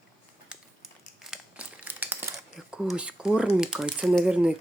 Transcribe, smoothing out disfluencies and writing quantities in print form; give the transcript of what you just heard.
Якогось корміка. І це, мабуть,